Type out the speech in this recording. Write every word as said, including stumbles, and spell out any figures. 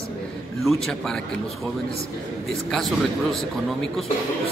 Lucha para que los jóvenes de escasos recursos económicos.